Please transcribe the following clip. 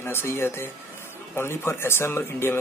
सही आते हैं। Only for assemble India में।